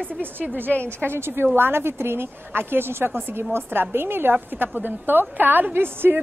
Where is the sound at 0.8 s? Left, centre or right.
Right.